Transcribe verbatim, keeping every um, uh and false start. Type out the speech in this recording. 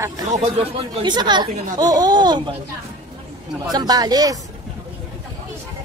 Ano ba, Joshua? Yung sa ka- Oo. Zambales.